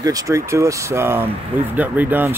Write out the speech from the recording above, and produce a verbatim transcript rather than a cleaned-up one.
Good street to us. Um, we've redone.